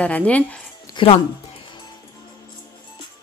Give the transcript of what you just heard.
라는 그런.